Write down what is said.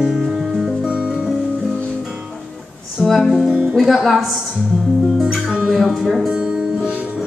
So we got lost on the way up here.